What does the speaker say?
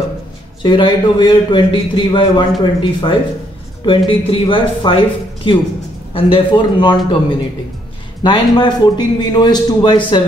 So you write over here 23 by 125, 23 by 5 cube, and therefore non-terminating. 9 by 14 we know is 2 by 7.